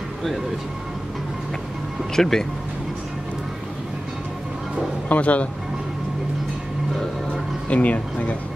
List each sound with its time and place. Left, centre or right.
2.1 s speech: centre
5.1 s speech: left
7.7 s speech: left